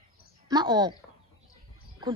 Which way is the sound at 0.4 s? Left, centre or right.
Centre.